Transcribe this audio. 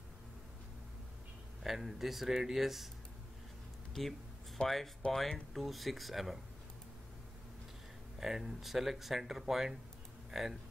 and this radius keep 5.26 mm, and select center point and